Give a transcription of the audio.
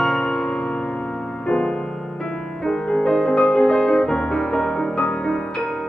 (no speech)